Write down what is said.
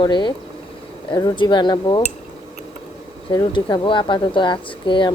পরে রুটি বানাবো, সে রুটি খাবো। আপাতত আজকে।